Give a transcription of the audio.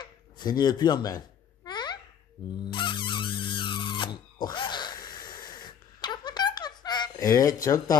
Seni öpüyorum ben. Oh. Evet, çok.